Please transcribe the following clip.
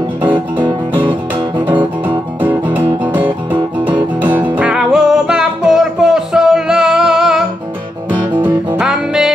I wore my 44 so long, I may.